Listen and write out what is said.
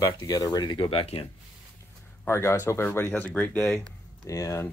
Back together, ready to go back in. All right, guys, hope everybody has a great day, and